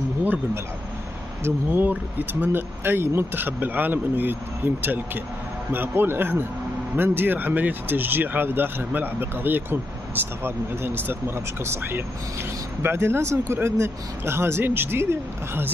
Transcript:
جمهور بالملعب، جمهور يتمنى اي منتخب بالعالم انه يمتلكه. معقول إحنا ما ندير عملية التشجيع هذا داخل الملعب بقضيه يكون نستفاد من عندها، نستثمرها بشكل صحيح؟ بعدين لازم يكون عندنا اهازيج جديدة، اهازيج.